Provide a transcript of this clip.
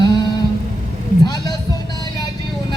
झालं सोनं या जीवना.